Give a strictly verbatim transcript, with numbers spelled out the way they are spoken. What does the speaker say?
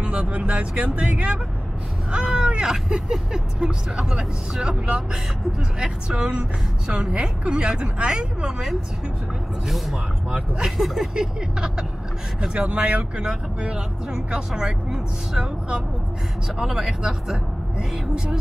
Omdat we een Duits kenteken hebben. Oh ja, toen moesten we allebei zo lachen. Het was echt zo'n, zo'n hé, kom je uit een ei moment. Dat is heel onaardig, maar het komt wel. Ja. Het had mij ook kunnen gebeuren achter zo'n kassa, maar ik vond het zo grappig. Ze allebei echt dachten, hé, hoezo